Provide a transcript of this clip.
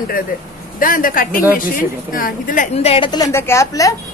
இதான் இந்த cutting machine. இதுல இந்த இடத்துல இந்த கேப்ல.